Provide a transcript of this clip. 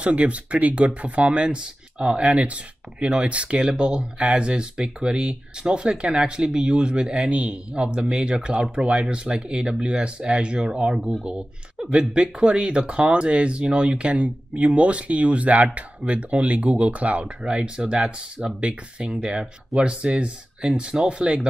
Gives pretty good performance, and it's, you know, it's scalable, as is BigQuery. Snowflake can actually be used with any of the major cloud providers like AWS, Azure, or Google. With BigQuery, the cons is, you know, you mostly use that with only Google Cloud, right? So that's a big thing there. Versus in Snowflake, the